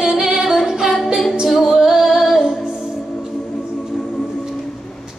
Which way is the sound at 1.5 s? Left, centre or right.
Centre.